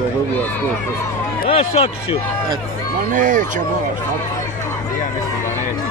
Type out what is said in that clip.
Dobija 100%. E, Šakiću? Ma neće, moraš, tako. Ja mislim da neće.